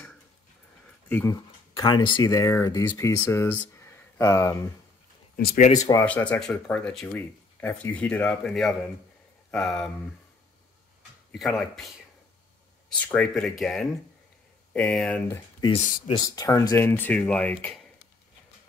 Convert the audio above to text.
You can kind of see there these pieces. In spaghetti squash, that's actually the part that you eat. After you heat it up in the oven, you kind of like scrape it again, and this turns into like